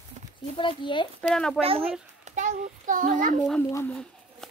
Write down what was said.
Sí, por aquí, ¿eh? Pero no podemos ir. ¿Te gustó? No, vamos, vamos, vamos.